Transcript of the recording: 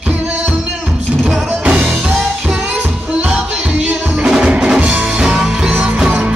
Give me the news, you got a bad case of loving you. No kill's gonna.